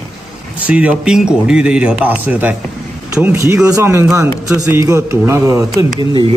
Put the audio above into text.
是一条冰果绿的一条大色带。从皮革上面看，这是一个堵那个正边的一个。